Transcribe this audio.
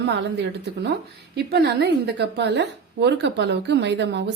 நம்ம அளந்து எடுத்துக்கணும். இப்போ நான் இந்த கப்பால் 1 கப் அளவுக்கு மைதா மாவு.